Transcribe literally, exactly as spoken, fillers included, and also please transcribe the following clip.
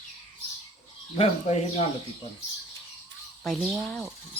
แม่ไปเฮ็ดงานแล้วติก่อน ไปแล้ว